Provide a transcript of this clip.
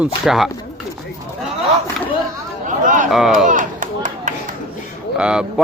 Saha.